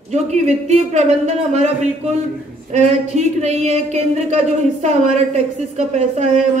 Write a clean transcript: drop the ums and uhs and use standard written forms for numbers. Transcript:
जो कि वित्तीय प्रबंधन हमारा बिल्कुल ठीक नहीं है। केंद्र का जो हिस्सा हमारा टैक्सेस का पैसा है।